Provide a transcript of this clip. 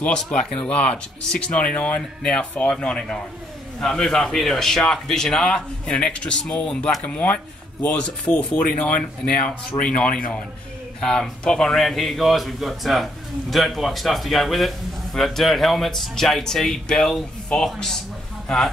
Gloss black in a large, $6.99, now $5.99. Move up here to a Shark Vision R in an extra small and black and white, was $4.49, and now $3.99. Pop on around here, guys. We've got dirt bike stuff to go with it. We've got dirt helmets, JT, Bell, Fox.